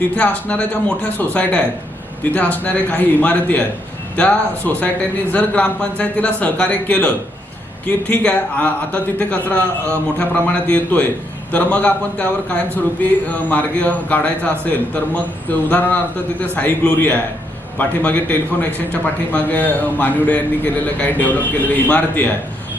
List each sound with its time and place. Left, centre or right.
0.2 s speech: centre